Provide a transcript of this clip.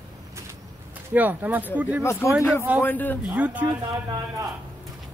Ja, dann macht's gut, liebe Freunde, auf YouTube.